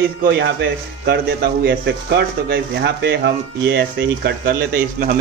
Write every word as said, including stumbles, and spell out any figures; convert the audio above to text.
इसको यहाँ पे कर देता हूँ ऐसे कट। तो गाइस यहाँ पे हम ये ऐसे ही कट कर लेते हैं। इसमें हमें।